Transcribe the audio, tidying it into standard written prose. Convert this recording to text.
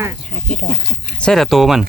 หากี่ดอก ใส่แต่โตมัน